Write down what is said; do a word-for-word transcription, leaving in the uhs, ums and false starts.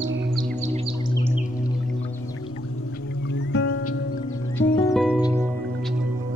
(no speech)